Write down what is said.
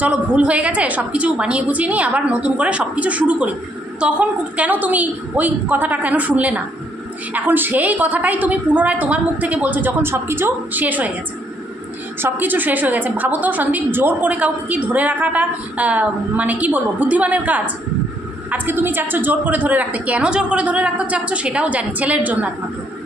চলো ভুল হয়ে গেছে, সব কিছু বানিয়ে গুছিয়ে নিয়ে আবার নতুন করে সব কিছু শুরু করি। তখন কেন তুমি ওই কথাটা কেন শুনলে না? এখন সেই কথাটাই তুমি পুনরায় তোমার মুখ থেকে বলছো যখন সব কিছু শেষ হয়ে গেছে, সব কিছু শেষ হয়ে গেছে। ভাবো তো সন্দীপ, জোর করে কাউকে কি ধরে রাখাটা মানে কি বলবো, বুদ্ধিমানের কাজ? আজকে তুমি চাচ্ছ জোর করে ধরে রাখতে, কেন জোর করে ধরে রাখতে চাচ্ছ সেটাও জানি, ছেলের জন্য একমাত্র।